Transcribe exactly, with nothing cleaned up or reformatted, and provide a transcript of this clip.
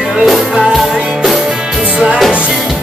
It's like.